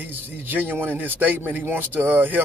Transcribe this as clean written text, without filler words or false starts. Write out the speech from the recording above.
He's genuine in his statement. He wants to help.